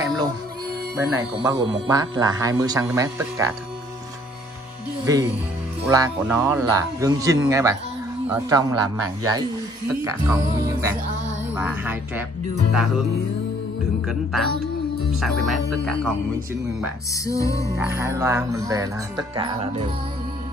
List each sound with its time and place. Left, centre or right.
0.9 s speech: centre
5.1 s speech: centre
10.2 s speech: centre
14.0 s speech: centre
17.1 s music: centre
17.7 s speech: centre